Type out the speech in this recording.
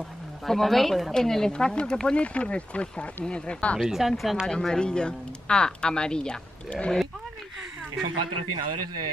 Como veis, en el espacio que pone tu respuesta. En el Amarilla. Chan, chan, chan. Amarilla. Ah, amarilla. Que son patrocinadores de.